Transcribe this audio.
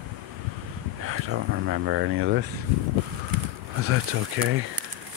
I don't remember any of this, but that's okay.